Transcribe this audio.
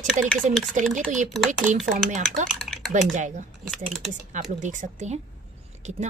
अच्छे तरीके से मिक्स करेंगे तो ये पूरे क्रीम फॉर्म में आपका बन जाएगा। इस तरीके से आप लोग देख सकते हैं कितना।